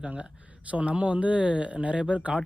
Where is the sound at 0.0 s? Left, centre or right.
Right.